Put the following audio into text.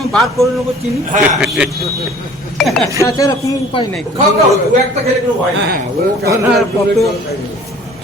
বার করে নেবো চিনি, তাছাড়া কোনো উপায় নাই। খাও খাও, দু একটা খেলে কোনো ভয় নেই। হ্যাঁ, ও কত।